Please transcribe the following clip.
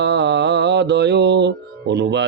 অনুবাদ।